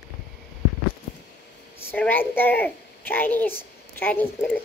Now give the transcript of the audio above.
Surrender! Chinese military.